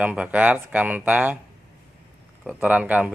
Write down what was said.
Sekam bakar, sekam mentah, kotoran kambing.